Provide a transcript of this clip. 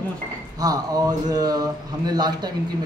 हाँ, और हमने लास्ट टाइम इनकी।